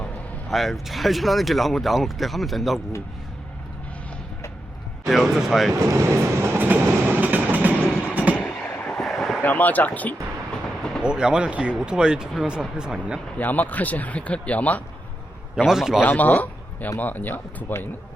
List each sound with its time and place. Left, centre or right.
0.5 s speech: centre
5.0 s speech: centre
5.9 s train: right
8.1 s vehicle: centre
8.6 s vehicle: left
9.0 s vehicle: centre
9.4 s speech: left
11.0 s speech: centre
13.4 s speech: left
15.5 s speech: centre
16.0 s a man's voice: left